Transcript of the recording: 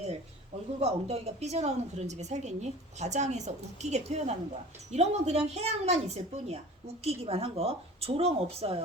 얼굴과 엉덩이가 삐져나오는 그런 집에 살겠니? 과장해서 웃기게 표현하는 거야. 이런 건 그냥 해학만 있을 뿐이야. 웃기기만 한 거. 조롱 없어요.